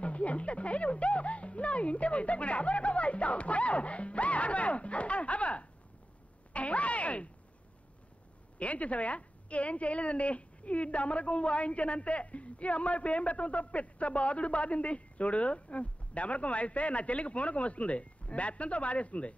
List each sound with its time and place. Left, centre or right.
0.0 s a woman's voice: left
8.5 s a woman's voice: left